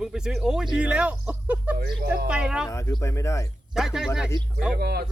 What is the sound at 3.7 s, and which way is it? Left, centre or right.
Speech, centre.